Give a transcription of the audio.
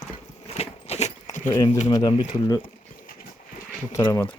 Ve emdirmeden bir türlü kurtaramadık.